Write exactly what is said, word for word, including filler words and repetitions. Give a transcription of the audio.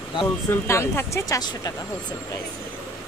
দাম থাকছে চারশো টাকা হোলসেল প্রাইস।